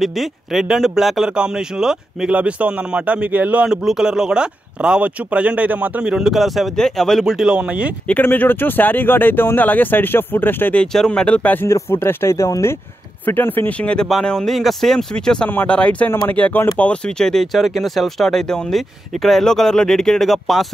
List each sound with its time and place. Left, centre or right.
0.0 s speech: centre
2.3 s a man's voice: right
3.6 s speech: centre; by 6.0 s right
6.0 s speech: centre
7.2 s speech: centre
7.5 s speech: centre
8.1 s speech: left
10.9 s speech: centre
11.2 s speech: left
11.6 s speech: left
13.2 s speech: left
13.7 s speech: centre
14.2 s speech: centre
15.4 s speech: left; by 20.6 s centre